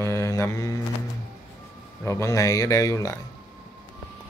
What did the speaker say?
Ngậm rồi ban ngày đeo vô lại.